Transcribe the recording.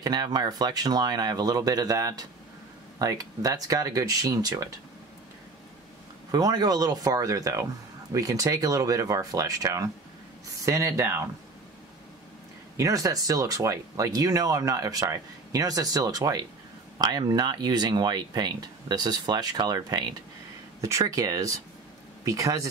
Can have my reflection line. I have a little bit of that. Like, that's got a good sheen to it. If we want to go a little farther, though, we can take a little bit of our Fleshtone, thin it down. You notice that still looks white. Like, you know I'm not, I'm sorry. You notice that still looks white. I am not using white paint. This is flesh-colored paint. The trick is, because